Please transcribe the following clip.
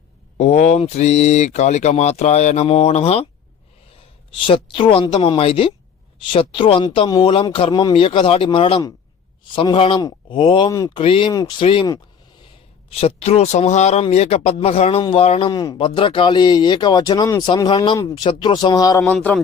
ఓం శ్రీ కాళికమాత్రాయ నమో నమః. శత్రు అంతమమ్మ ఇది. శత్రు అంతమూలం కర్మం ఏకధాటి మరణం సంహరణం. ఓం క్రీం శ్రీం శత్రు సంహారం ఏక పద్మకరణం వారణం భద్రకాళి ఏకవచనం సంహరణం శత్రు సంహార మంత్రం.